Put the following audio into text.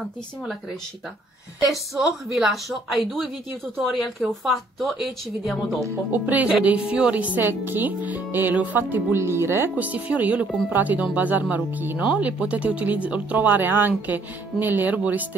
Tantissimo la crescita. Adesso vi lascio ai due video tutorial che ho fatto e ci vediamo dopo. Ho preso dei fiori secchi e li ho fatti bollire. Questi fiori io li ho comprati da un bazar marocchino, li potete trovare anche nelle erboristerie.